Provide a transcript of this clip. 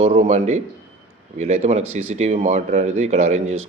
Room అండి. వీలైతే మనకు సీసీటీవీ మానిటర్ అనేది ఇక్కడ అరేంజ్.